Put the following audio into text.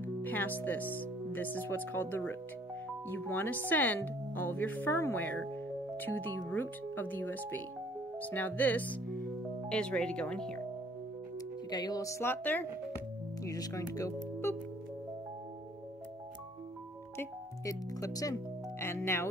past this. This is what's called the root. You want to send all of your firmware to the root of the USB. So now this is ready to go in here. You got your little slot there. You're just going to go boop. Okay, it clips in. And now